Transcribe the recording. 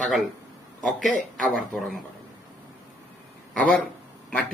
ഒക്കെ അവർ തുറന്നു പറഞ്ഞു. അവർ.